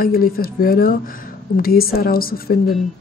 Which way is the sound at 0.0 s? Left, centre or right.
Left.